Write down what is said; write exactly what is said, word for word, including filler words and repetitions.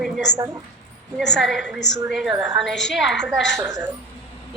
ఏం చేస్తాడు, ఇక సరే మీ సూదే కదా అనేసి ఆయన దాచిపెడతాడు.